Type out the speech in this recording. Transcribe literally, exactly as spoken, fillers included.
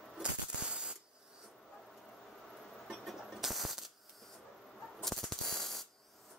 (no speech)